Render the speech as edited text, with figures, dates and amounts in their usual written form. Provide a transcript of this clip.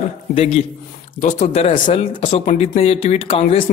देगी। दोस्तों, दरअसल अशोक पंडित ने ये ट्वीट कांग्रेस।